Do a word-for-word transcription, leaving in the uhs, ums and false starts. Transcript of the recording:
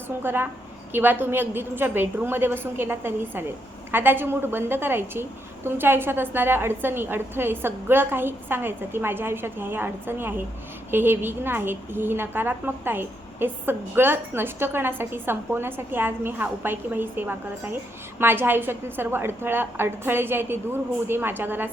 बसून करा किंवा तुम्ही अगदी तुमच्या बेडरूममध्ये बसून केला तरीही चालेल. हाताची मूठ बंद करायची. तुमच्या आयुष्यात असणाऱ्या अडचणी, अडथळे सगळं काही सांगायचं की माझ्या आयुष्यात ह्या ह्या अडचणी आहेत, हे हे विघ्न आहेत, ही ही नकारात्मकता आहे, हे सगळं नष्ट करण्यासाठी, संपवण्यासाठी आज मी हा उपाय किंवा ही सेवा करत आहे. माझ्या आयुष्यातील सर्व अडथळा अडथळे जे आहेत ते दूर होऊ दे. माझ्या घरात.